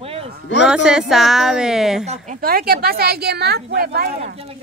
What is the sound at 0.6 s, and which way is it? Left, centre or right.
Speech, centre.